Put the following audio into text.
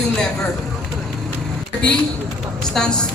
Yung lever. P stands.